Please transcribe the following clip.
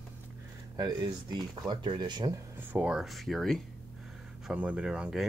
That is the collector edition for Fury from Limited Run Games.